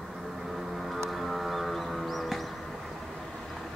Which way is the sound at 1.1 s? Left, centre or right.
Centre.